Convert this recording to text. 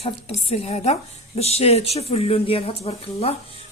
هذا الطبسيل هذا باش تشوفوا اللون ديالها تبارك الله.